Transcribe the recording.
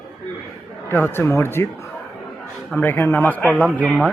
এটা হচ্ছে মসজিদ, আমরা এখানে নামাজ পড়লাম জুম্মার।